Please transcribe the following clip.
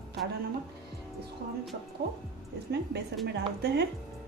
काला नमक, इसको हम सबको इसमें बेसन में डालते हैं।